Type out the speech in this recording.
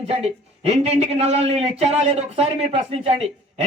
ఇంటింటికి నల్ల నీళ్ళు ఇచ్చారా లేదో ఒకసారి మీరు ప్రశ్నించండి.